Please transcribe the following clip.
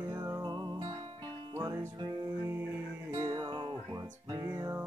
What is real? What's real?